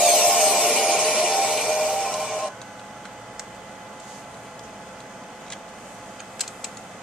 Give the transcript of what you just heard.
(no speech)